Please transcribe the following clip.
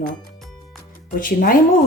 Починаємо.